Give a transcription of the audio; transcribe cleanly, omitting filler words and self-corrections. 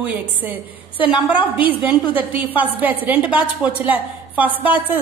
X. So number of bees went to the tree first batch, ரெண்டு batch போச்சுல, first batch.